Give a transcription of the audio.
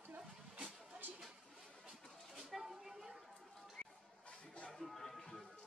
No.